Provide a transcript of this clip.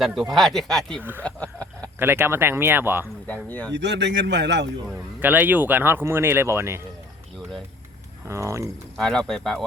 สันตุภาที่คาทิมแล้ว ก็เลยกลับมาแต่งเมียบ่ แต่งเมีย ดีด้วยได้เงินใหม่เล่าอยู่ ก็เลยอยู่กันฮอดคุมื้อนี้เลยบ่วันนี้ เอออยู่เลย อ๋อ พาเราไปป่า